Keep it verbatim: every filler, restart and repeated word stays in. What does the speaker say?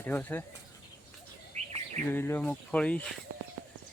છે. જોઈ લો મગફળી.